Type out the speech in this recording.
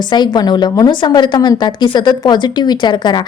व्यावसायिक बनवलं. म्हणून समर्थ म्हणतात की सतत पॉझिटिव्ह विचार करा.